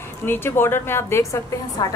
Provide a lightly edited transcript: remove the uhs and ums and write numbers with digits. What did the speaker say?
नीचे बॉर्डर में आप देख सकते हैं साटन।